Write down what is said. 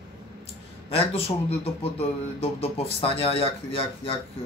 No jak doszło do powstania, jak